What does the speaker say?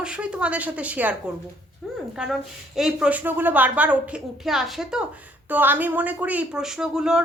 অবশ্যই তোমাদের সাথে শেয়ার করব। কারণ এই প্রশ্নগুলো বারবার উঠে উঠে আসে, তো আমি মনে করি এই প্রশ্নগুলোর।